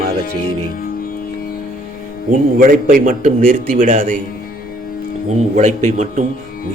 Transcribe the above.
செய்வேன். உன் உழைப்பை மட்டும் நிறுத்தி விடாதே. உன் உழைப்பை மட்டும்.